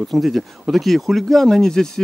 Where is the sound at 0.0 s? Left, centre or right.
Centre.